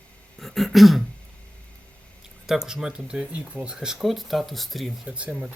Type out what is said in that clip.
Також методи equals hashCode та toString. Я цей метод.